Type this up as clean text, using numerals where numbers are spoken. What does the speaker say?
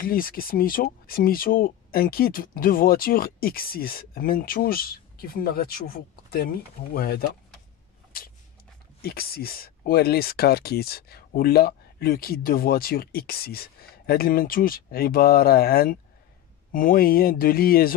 اللي سميتو un kit de voiture X6. منتوج كيف ما غتشوفوا قدامي هو هذا X6 wireless car kit ولا le kit de voiture X6. هذا المنتوج عبارة عن moyen de liaison.